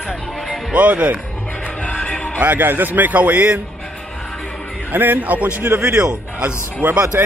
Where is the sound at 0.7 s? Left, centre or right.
Right.